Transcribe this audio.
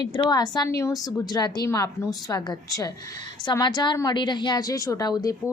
મિત્રો, આસાન ન્યૂઝ ગુજરાતીમાં આપનું સ્વાગત છે. સમાચાર મળી રહ્યા છે છોટાઉદેપુર.